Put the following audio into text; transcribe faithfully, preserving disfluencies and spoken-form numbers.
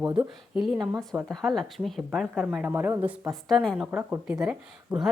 ಇಲ್ಲಿ ನಮ್ಮ ಸ್ವತಃ ಲಕ್ಷ್ಮಿ ಹೆಬ್ಬಾಳ್ಕರ್ ಮೇಡಮ್ ಅವರೇ ಒಂದು ಸ್ಪಷ್ಟನೆಯನ್ನು ಕೂಡ ಕೊಟ್ಟಿದ್ದಾರೆ. ಗೃಹ.